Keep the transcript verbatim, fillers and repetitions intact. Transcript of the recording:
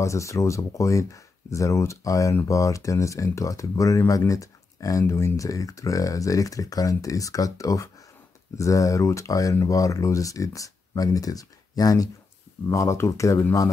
Passes through the coil, the wrought iron bar turns into a temporary magnet, and when the, electro- the electric current is cut off, the wrought iron bar loses its magnetism. يعني على طول كده بالمعنى.